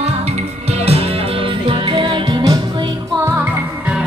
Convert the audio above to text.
我可爱的玫瑰花。